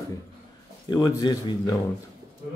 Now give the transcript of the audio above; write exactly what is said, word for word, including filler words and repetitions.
И вот здесь видно вот.